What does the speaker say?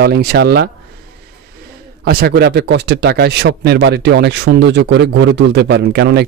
তাহলে ইনশাআল্লাহ আশা করি আপনি কষ্টের টাকায় স্বপ্নের বাড়িটি অনেক সৌন্দর্য করে গড়ে তুলতে পারবেন। কেননা।